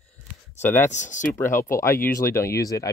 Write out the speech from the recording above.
So that's super helpful. I usually don't use it. I